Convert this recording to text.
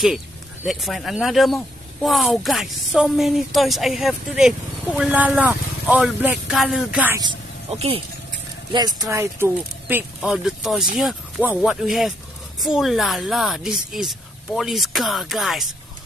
Okay, let's find another more. Wow, guys, so many toys I have today. Oh la la, all black color, guys. Okay, let's try to pick all the toys here. Wow, what we have? Full la la, this is police car, guys.